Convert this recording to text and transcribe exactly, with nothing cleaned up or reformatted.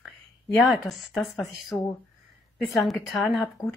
ja, dass das, was ich so bislang getan habe, gut